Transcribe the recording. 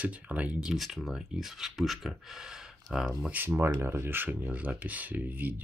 Она единственная и с вспышкой. Максимальное разрешение записи видео.